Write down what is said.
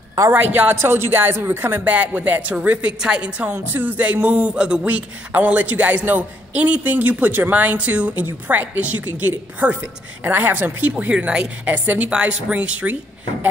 All right, y'all, I told you guys we were coming back with that terrific Titan Tone Tuesday move of the week. I want to let you guys know anything you put your mind to and you practice, you can get it perfect. And I have some people here tonight at 75 Spring Street.